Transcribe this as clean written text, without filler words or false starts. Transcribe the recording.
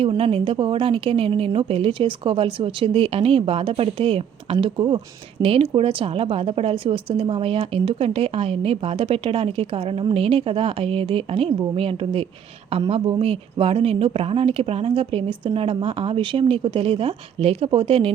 ఉన్న నింద పోవడానికే నేను నిన్ను పెళ్లి చేసుకోవాల్సి వచ్చింది అని బాధపడితే, అందుకు నేను కూడా చాలా బాధపడాల్సి వస్తుంది మామయ్య, ఎందుకంటే ఆయన్ని బాధ పెట్టడానికి కారణం నేనే కదా అయ్యేది అని భూమి అంటుంది. అమ్మ భూమి, వాడు నిన్ను ప్రాణానికి ప్రాణంగా ప్రేమిస్తున్నాడమ్మా, ఆ విషయం నీకు తెలీదా? లేకపోతే నిన్ను